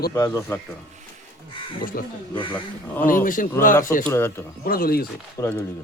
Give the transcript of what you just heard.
প্রায় 10 লাখ টাকা। 10 লাখ টাকা। 10 লাখ টাকা। মানে এই মেশিন পুরা 9,70,000 টাকা। পুরা জ্বলে গেছে। পুরা জ্বলে গেছে।